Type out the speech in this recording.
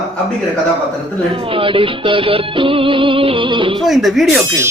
அப்படிங்கிற கதாபாத்திரத்தில் நடிச்சு. ஸோ இந்த வீடியோக்கு